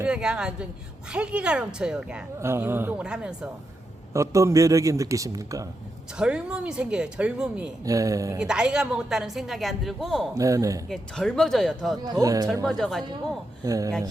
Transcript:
그냥 아주 활기가 넘쳐요. 그냥 이 운동을 하면서 어떤 매력이 느끼십니까? 젊음이 생겨요. 젊음이. 예. 이게 나이가 먹었다는 생각이 안 들고 네네. 이게 젊어져요. 더욱 네. 젊어져가지고 예. 그냥.